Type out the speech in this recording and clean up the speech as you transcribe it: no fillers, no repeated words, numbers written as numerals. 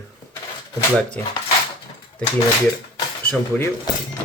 В комплекті такий набір шампурів.